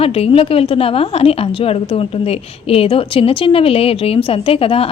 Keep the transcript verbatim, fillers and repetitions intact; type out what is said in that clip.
డ్రీమ్లోకి వెళ్తున్నావా అని అంజు అడుగుతూ ఉంటుంది. ఏదో చిన్న చిన్నవిలే డ్రీమ్స్ అంతే కదా.